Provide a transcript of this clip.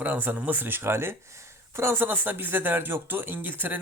Fransa'nın Mısır işgali. Fransa'nın aslında bizde derdi yoktu. İngiltere'nin